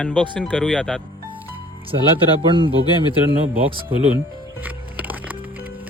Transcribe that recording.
Unboxing करूयात. चला तर आपण बघूया मित्रांनो बॉक्स खोलून.